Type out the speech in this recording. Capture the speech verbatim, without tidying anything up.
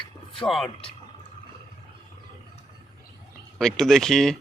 Short. একটু দেখি।